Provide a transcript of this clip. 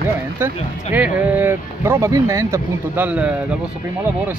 Ovviamente, e probabilmente appunto dal vostro primo lavoro.